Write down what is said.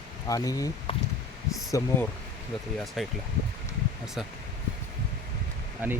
आणि समोर जातो या साईडला असं. आणि.